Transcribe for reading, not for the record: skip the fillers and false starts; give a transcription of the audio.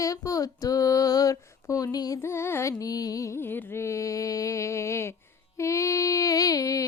புத்தூர் புனித நீரே.